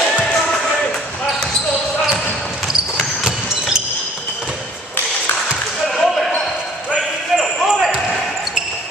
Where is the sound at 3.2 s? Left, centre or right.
Centre.